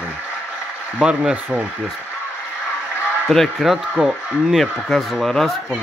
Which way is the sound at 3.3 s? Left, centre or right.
Centre.